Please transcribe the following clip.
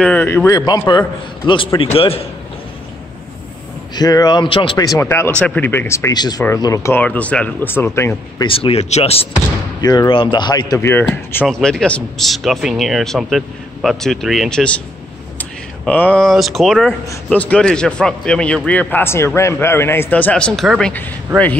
Your rear bumper looks pretty good. Your trunk spacing, what that looks like, pretty big and spacious for a little car. This little thing basically adjusts your the height of your trunk lid. You got some scuffing here or something, about 2-3 inches. This quarter looks good. Here's your front, I mean your rear passenger rim, very nice. Does have some curbing right here.